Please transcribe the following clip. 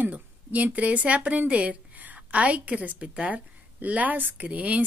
Y entre ese aprender hay que respetar las creencias.